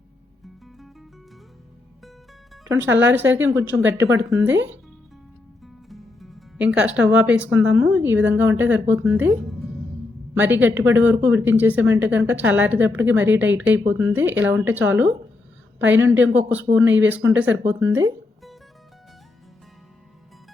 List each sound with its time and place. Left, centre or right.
2.9 s speech: right
3.3 s speech: centre
5.6 s music: centre
7.8 s speech: centre